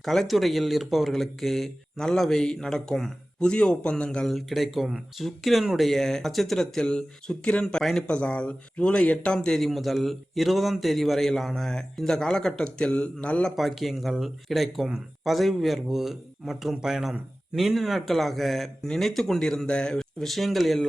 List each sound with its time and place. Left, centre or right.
0.0 s a man's voice: centre
4.3 s a man's voice: centre
8.0 s speech: centre
9.6 s a man's voice: centre; by 13.5 s left
13.6 s a man's voice: centre